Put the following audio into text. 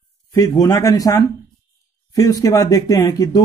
फिर गुना का निशान, फिर उसके बाद देखते हैं कि 2।